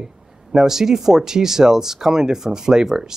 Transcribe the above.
Now, CD4 T cells come in different flavors.